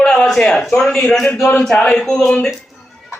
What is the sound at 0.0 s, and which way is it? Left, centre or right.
A man's voice, centre.